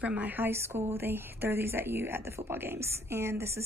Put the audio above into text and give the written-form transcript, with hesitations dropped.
From my high school, they throw these at you at the football games, and this is